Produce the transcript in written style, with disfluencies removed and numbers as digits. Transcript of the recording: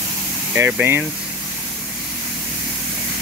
Air vents.